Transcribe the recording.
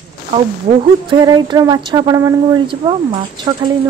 ଆଉ ବହୁତ ଭେରାଇଟିର ମାଛ ଆପଣମାନଙ୍କୁ ମିଳିଯିବ। ମାଛ ଖାଲି।